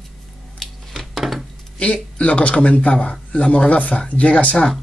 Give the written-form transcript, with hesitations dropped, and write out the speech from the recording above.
Y lo que os comentaba, la mordaza, llegas a